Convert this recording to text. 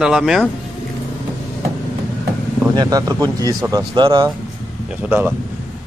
Dalamnya ternyata terkunci, saudara-saudara. Ya sudahlah.